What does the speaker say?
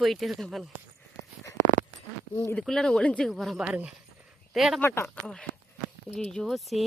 போயிட்டே இருக்கேன் பாருங்க. இதுக்குள்ளே நான் ஒளிஞ்சுக்க போகிறேன் பாருங்க. தேட மாட்டான் அவன். ஐயோ.